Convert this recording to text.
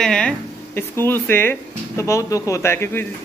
हैं स्कूल से तो बहुत दुख होता है, क्योंकि।